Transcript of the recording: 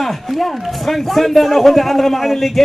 Ja. Frank Zander noch unter anderem eine Legende.